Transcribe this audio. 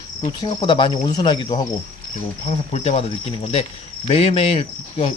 또 생각보다 많이 온순하기도 하고, 그리고 항상 볼 때마다 느끼는 건데 매일매일.